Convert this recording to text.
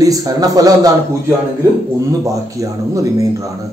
ഈ ഹരണഫലം എന്താണ്? 0 ആണെങ്കിലും 1 ബാക്കിയാണ്, 1 റിമൈൻഡർ ആണ്.